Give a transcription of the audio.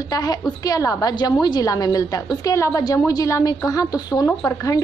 है। उसके अलावा जमुई जिला में मिलता है। उसके अलावा जमुई जिला में कहाँ, तो सोनो प्रखंड।